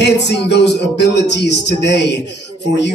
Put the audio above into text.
Enhancing those abilities today for you.